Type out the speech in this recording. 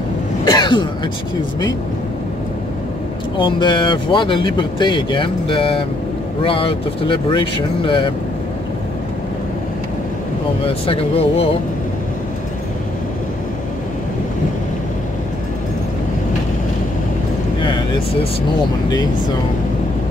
Excuse me. On the Voie de Liberté again, the route of the liberation of the Second World War. Yeah, this is Normandy, so.